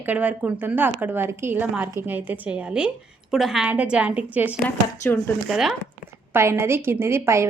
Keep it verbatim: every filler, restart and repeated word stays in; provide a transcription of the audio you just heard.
ఎక్కడి వరకు ఉంటుందో అక్కడి వరకు ఇలా మార్కింగ్ అయితే చేయాలి. ఇప్పుడు హ్యాండ్ జాయింటింగ్ చేసిన ఖర్చు ఉంటుంది కదా, పైనది కిందిది పై.